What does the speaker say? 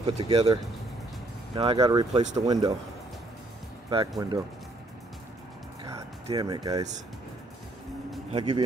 Put together. Now I got to replace the window, back window. God damn it, guys. I'll give you